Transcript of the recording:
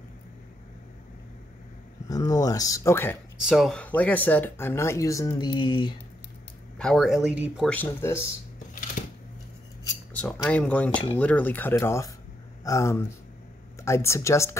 Nonetheless, okay, so like I said, I'm not using the power LED portion of this, so I am going to literally cut it off. I'd suggest